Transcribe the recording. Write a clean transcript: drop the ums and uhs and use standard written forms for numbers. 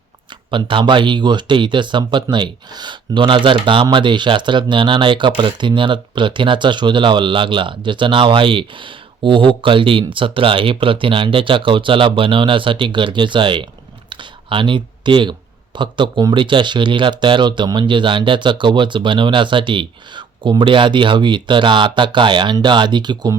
पण थांबा, ही गोष्ट इथे संपत नाही. 2010मध्ये शास्त्रज्ञांना एका प्रथिनाचा शोध लागला, ज्याचं नाव आहे ओव्होकल्डिन 17. हे प्रथिन अंड्याच्या कवचाला बनवण्यासाठी गरजेचं आहे आणि ते फक्त कोंबडीच्या शरीरात तयार होतं. म्हणजेच अंड्याचं कवच बनवण्यासाठी कोंबडी आधी हवी. तर आता काय, अंडं आधी की कोंबडी?